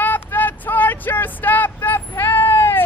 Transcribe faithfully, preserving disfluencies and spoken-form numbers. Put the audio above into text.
Stop the torture! Stop the pain!